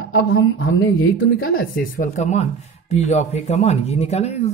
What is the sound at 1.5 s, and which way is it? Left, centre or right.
Speech, left.